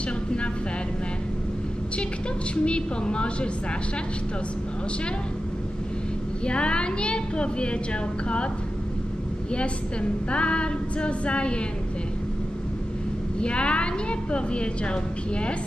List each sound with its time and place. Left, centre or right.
2.5 s a woman's voice: left
6.4 s a woman's voice: left
10.3 s a woman's voice: left
13.4 s a woman's voice: left